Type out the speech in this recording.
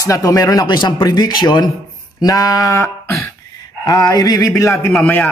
Na to, meron ako isang prediction na i-reveal natin mamaya.